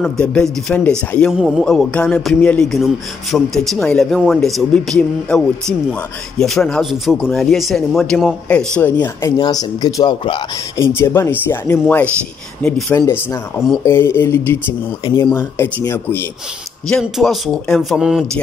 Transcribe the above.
Of the best defenders a yɛhu wɔn wɔ Ghana Premier League no from Techiman 11 Wonders a wɔbɛpie mu wɔ team a yɛfrɛ no Hearts of Oak no, adeɛ sɛ ne mmɔdemmɔ ɛresɔ ani a ɛnyɛ asɛm ketewa koraa. Nti ɛba ne si a ne mu ayɛ hye ne defenders na wɔn ɛlead team no, nneɛma atumi akɔ yie. Yɛntoa so mfam deɛ.